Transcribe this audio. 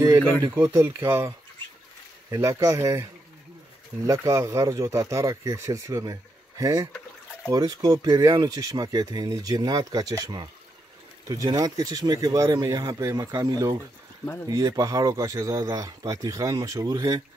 ये लंडी कोतल का इलाका है, लका घर जो तातारा के सिलसिले में है, और इसको पेरियानो चश्मा कहते हैं, यानी जिन्नात का चश्मा। तो जिन्नात के चश्मे के बारे में यहाँ पे मकामी लोग, ये पहाड़ों का शहज़ादा पाती खान मशहूर है।